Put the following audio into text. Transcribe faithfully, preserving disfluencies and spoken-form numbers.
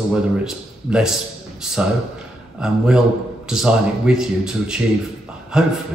Or whether it's less so, and we'll design it with you to achieve, hopefully,